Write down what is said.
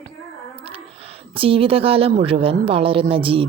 ജീവിതകാലം മുഴുവൻ വളരുന്ന ജീവി.